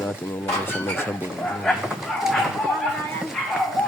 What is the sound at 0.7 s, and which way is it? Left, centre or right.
Speech, left.